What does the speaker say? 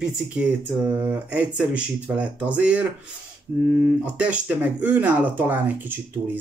Picikét egyszerűsítve lett azért. A teste meg őnála talán egy kicsit túl.